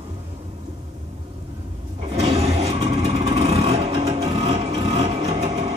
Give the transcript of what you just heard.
(no speech)